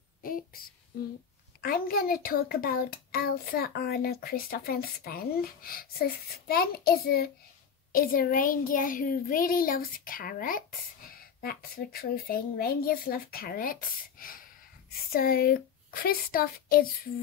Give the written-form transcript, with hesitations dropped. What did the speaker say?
Oops. I'm going to talk about Elsa, Anna, Kristoff and Sven. So Sven is a reindeer who really loves carrots. That's the true thing. Reindeers love carrots. So Kristoff is